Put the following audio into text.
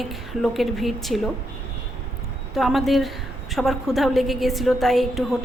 লোকের ভিড় ছিল। তো আমাদের সবার ক্ষুধাও লেগে গিয়েছিলো, তাই একটু।